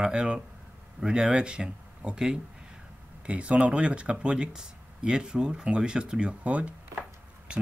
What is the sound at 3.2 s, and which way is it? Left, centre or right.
Speech, right.